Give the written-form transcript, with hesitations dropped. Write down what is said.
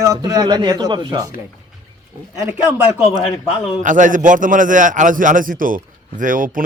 ডিশের লাইনে এত ব্যবসা? কেমন ভাই কব ভালো। আচ্ছা, এই যে বর্তমানে যে আলোচিত যে ও।